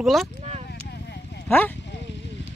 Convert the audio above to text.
গুলা? হ্যাঁ।